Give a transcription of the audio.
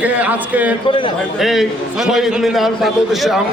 আজকে এই শহীদ মিনার পাদদেশে।